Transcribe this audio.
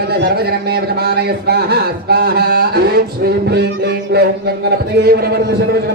సర్వజనం మే వశమానయ స్వాహ స్వాహ. ఓం శ్రీం హ్రీం క్లీం గ్లౌం గంగణపతయే వరవరద సర్వజన.